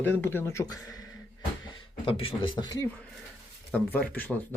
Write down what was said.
Один будиночок. Там пішло десь на хлів, там вверх пішло.